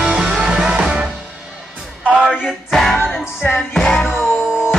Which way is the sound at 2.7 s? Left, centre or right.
Centre.